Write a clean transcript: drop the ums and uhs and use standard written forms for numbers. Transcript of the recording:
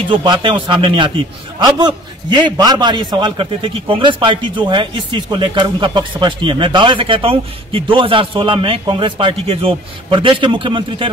जो बातें वो सामने नहीं आती। अब ये बार बार ये सवाल करते थे कि कांग्रेस पार्टी जो है इस चीज को लेकर उनका पक्ष स्पष्ट नहीं है। मैं दावे से कहता हूं कि 2016 में कांग्रेस पार्टी के जो प्रदेश के मुख्यमंत्री थे।